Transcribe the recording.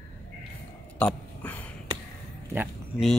Top. Ya, ini.